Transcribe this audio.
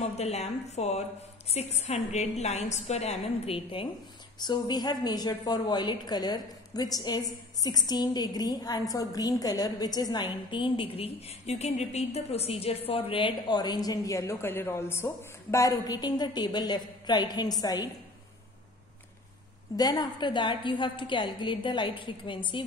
Of the lamp for 600 lines per mm grating. So we have measured for violet color, which is 16 degree, and for green color, which is 19 degree. You can repeat the procedure for red, orange and yellow color also by rotating the table left right hand side. Then after that you have to calculate the light frequency.